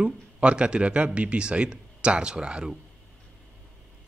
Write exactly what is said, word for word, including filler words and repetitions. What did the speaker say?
अर्कातिरका BP सहित चार छोराहरू।